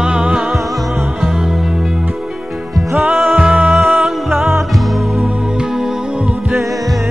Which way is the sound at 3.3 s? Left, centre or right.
Right.